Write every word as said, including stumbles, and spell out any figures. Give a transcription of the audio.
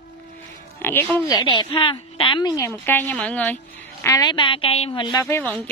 Cái con rễ đẹp ha, tám mươi ngàn một cây nha mọi người. Ai lấy ba cây em Huỳnh bao phí vận chuyển.